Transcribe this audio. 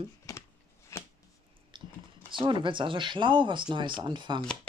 So, du willst also schlau was Neues anfangen.